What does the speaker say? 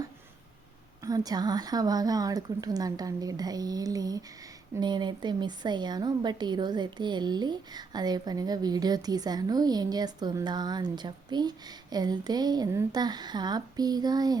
చాలా బాగా ఆడుకుంటుందంట అండి డైలీ. నేనైతే మిస్ అయ్యాను, బట్ ఈరోజు అయితే వెళ్ళి అదే పనిగా వీడియో తీశాను, ఏం చేస్తుందా అని చెప్పి వెళ్తే ఎంత హ్యాపీగా.